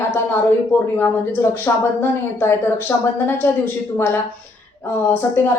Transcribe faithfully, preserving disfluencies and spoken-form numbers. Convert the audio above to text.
आता नारळी पौर्णिमा म्हणजेच रक्षाबंधन येत आहे, तर रक्षाबंधनाच्या दिवशी तुम्हाला सत्यनारायण.